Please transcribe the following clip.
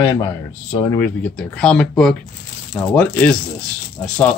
Myers. So anyways, we get their comic book. Now, what is this? I saw.